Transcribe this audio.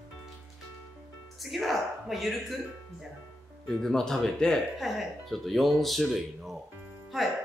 次は、まあ、ゆるくみたいな。で、まあ食べて、はいはい。ちょっと4種類の。はい。